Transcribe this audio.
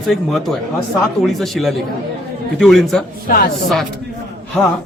एक महत्व आहे. हा 7 ओळीचा शिलालेख आहे. किती ओळींचा? 7. हा.